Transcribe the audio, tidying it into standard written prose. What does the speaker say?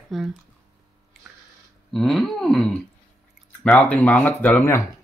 Melting banget dalamnya.